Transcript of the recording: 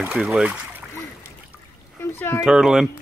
These legs. I'm sorry. I'm turtling.